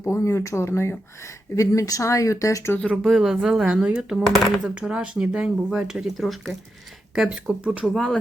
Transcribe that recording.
Заповнюю чорною. Відмічаю те, що зробила зеленою, тому мені за вчорашній день, бо ввечері трошки кепсько почувалася.